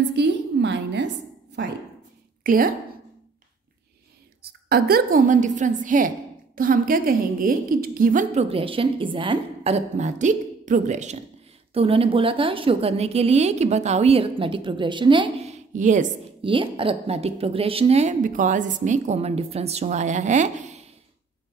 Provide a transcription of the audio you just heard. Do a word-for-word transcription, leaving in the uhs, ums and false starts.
की minus five. Clear? अगर common difference है तो हम क्या कहेंगे कि given progression is an arithmetic progression. तो उन्होंने बोला था शो करने के लिए कि बताओ ये अरिथमेटिक प्रोग्रेशन है। यस, ये अरिथमेटिक प्रोग्रेशन है because इसमें कॉमन डिफरेंस जो आया है।